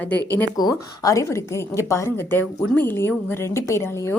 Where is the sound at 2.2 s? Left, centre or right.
Left.